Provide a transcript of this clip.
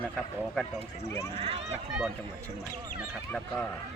นะครับผอ.กันทองสิงห์เอี่ยมนักฟุตบอลจังหวัดเชียงใหม่นะครับ แล้วก็